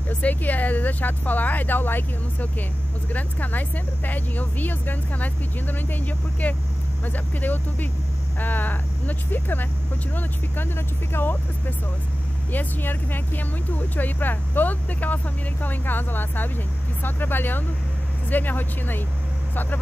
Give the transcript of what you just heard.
Eu sei que às vezes é chato falar, ah, dá o like, eu não sei o quê. Os grandes canais sempre pedem. Eu via os grandes canais pedindo, eu não entendia por quê. Mas é porque daí o YouTube notifica, né? Continua notificando e notifica outras pessoas. E esse dinheiro que vem aqui é muito útil aí pra toda aquela família que tá lá em casa, lá, sabe, gente? Que só trabalhando, vocês veem minha rotina aí. Só trabalhando.